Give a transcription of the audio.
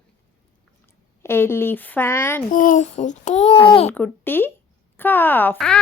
Elephant, அதன் குட்டி cough.